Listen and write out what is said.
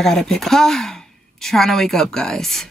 I gotta pick up. Trying to wake up, guys.